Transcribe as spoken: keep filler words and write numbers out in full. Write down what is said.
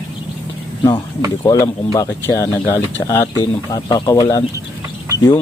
No, hindi ko alam kung bakit siya nagalit sa atin, nung papakawalan. Yung